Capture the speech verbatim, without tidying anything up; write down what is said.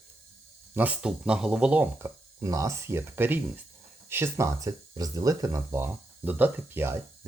Наступна головоломка. У нас є така рівність. шістнадцять розділити на два, додати п'ять.